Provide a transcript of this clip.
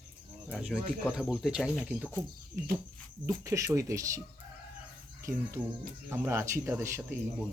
রাজনৈতিক কথা বলতে চাই না, কিন্তু খুব দুঃখের সহিত এসেছি, কিন্তু আমরা আছি তাদের সাথে, এই বলতে।